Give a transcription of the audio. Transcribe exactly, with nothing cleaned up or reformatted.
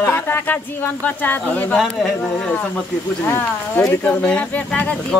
बेटा का जीवन बचा दिए। नहीं नहीं नहीं, ऐसा मत कीजिए, कुछ नहीं, कोई दिक्कत नहीं। बेटा का जीवन।